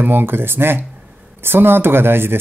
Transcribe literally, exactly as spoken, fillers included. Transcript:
文句ですね。その後が大事です。